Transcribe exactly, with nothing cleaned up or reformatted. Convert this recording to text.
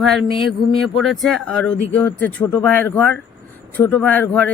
ভাইয়ের মেয়ে ঘুমিয়ে পড়েছে, আর ওদিকে হচ্ছে ছোট ভাইয়ের ঘর। ছোট ভাইয়ের ঘরে।